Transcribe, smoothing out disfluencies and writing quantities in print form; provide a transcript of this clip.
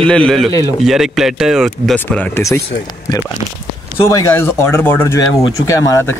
ले लो यार, एक प्लेटर और 10 पराठे। सही, मेहरबानी। सो भाई guys order border जो है वो हो चुका है हमारा।